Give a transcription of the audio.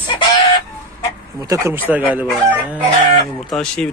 Yumurta kırmışlar galiba. He, yumurta şey.